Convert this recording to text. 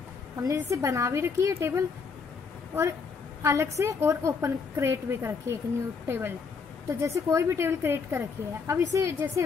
हमने जैसे बना भी रखी है टेबल और अलग से और ओपन क्रिएट भी कर रखी है एक न्यू टेबल। तो जैसे कोई भी टेबल क्रिएट कर रखी है, अब इसे जैसे।